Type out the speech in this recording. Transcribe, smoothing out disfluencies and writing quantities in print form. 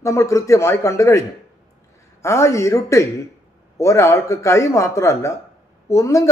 നമ്മൾ കൃത്യമായി കണ്ടു കഴിഞ്ഞു. ആ ഇരുട്ടിൽ ഒരാൾക്ക് കൈ മാത്രമല്ല ഒന്നും.